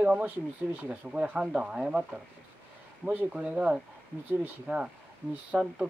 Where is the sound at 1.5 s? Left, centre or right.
Centre.